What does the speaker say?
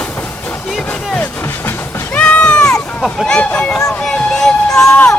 Skive den!